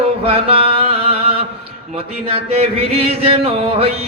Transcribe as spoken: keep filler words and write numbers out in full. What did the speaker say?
ফানা, মদিনাতে ফিরি যেন হই।